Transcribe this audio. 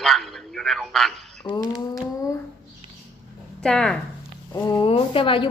งานอยู่ในโรงงาน โอ้ จ้า โอ้ แต่ว่าอยู่